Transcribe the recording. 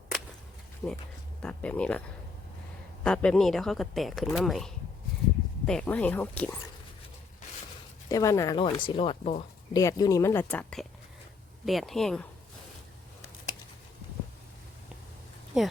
เนี่ย ตัดแบบนี้ละ ตัดแบบนี้เดี๋ยวเขาก็แตกขึ้นมาใหม่ แตกมาให้เฮากิน แต่ว่าหน้าร้อนสิรอดบ่ แดดอยู่นี่มันละจัดแท้ แดดแฮง เนี่ย